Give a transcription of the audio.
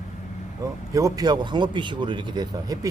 백호피하고 황호피식으로 이렇게 돼서 햇빛.